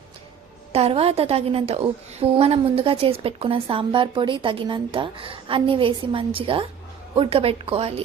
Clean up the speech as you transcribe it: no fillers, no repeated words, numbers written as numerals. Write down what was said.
తర్వాత తగినంత ఉప్పు, మనం ముందుగా చేసి పెట్టుకున్న సాంబార్ పొడి తగినంత అన్నీ వేసి మంచిగా ఉడకబెట్టుకోవాలి.